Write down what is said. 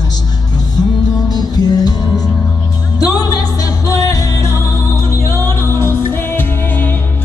Rozando mi piel. ¿Dónde se fueron? Yo no lo sé.